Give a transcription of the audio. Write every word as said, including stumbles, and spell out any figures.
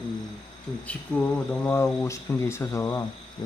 좀 짚고 넘어가고 싶은 게 있어서.